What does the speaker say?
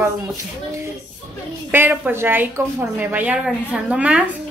Mucho. Pero pues ya ahí conforme vaya organizando más,